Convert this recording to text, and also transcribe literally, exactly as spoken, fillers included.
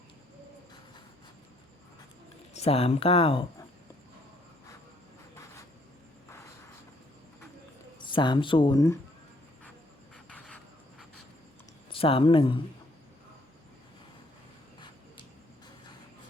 สามเก้า สามศูนย์ สามหนึ่ง